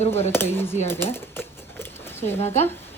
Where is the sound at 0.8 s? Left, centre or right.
Centre.